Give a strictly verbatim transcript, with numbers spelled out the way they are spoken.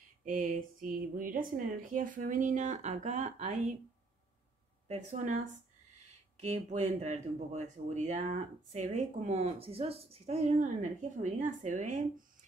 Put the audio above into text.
Eh, si vibras en energía femenina, acá hay personas que pueden traerte un poco de seguridad. Se ve como, si sos, si estás viviendo una energía femenina, se ve.